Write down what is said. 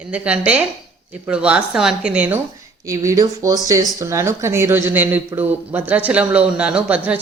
ఎందుకంటే ఇప్పుడు వాస్తవానికి నేను ఈ వీడియో పోస్ట్ చేస్తున్నాను, కానీ ఈరోజు నేను ఇప్పుడు భద్రాచలంలో ఉన్నాను.